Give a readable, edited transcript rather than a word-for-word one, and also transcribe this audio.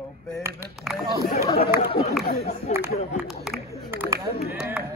Baby, baby.